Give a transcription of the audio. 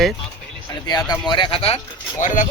आणि ते आता मोऱ्या खातात. मोऱ्या.